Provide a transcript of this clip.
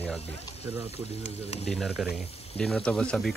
आगे। फिर रात को डिनर करेंगे। डिनर करेंगे। डिनर तो बस अभी।